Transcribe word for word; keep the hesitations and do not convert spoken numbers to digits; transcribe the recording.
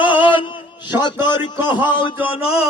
সতর্ক হও জন।